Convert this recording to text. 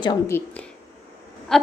जाऊंगी। अब।